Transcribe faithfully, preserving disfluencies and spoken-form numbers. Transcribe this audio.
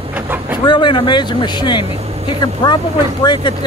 It's really an amazing machine. He can probably break it